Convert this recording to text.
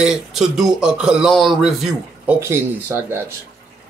To do a cologne review. Okay, niece, I got you.